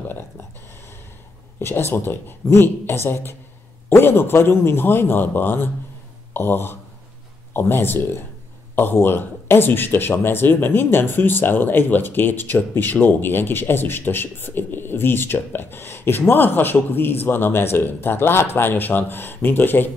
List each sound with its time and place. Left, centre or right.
1.6 s speech: left